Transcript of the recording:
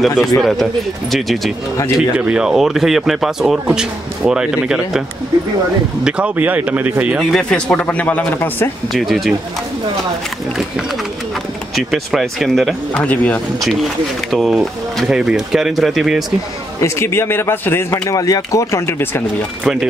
अंदर दोस्तों रहता है। जी जी जी। ठीक है भैया, और दिखाइए अपने पास और कुछ और आइटम क्या रखते हैं, दिखाओ भैया आइटम दिखाइए। भैया फेस पाउडर पड़ने वाला मेरे पास से। जी जी जी, ये देखिए चीपेस्ट प्राइस के अंदर है। हाँ जी भैया। जी तो दिखाइए भैया, क्या रेंज रहती है भैया इसकी? इसकी भैया मेरे पास रेंज पड़ने वाली है आपको 20 रुपीज़ के अंदर भैया। 20।